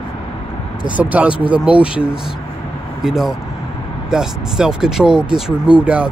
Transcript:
And sometimes with emotions, you know, that self-control gets removed out.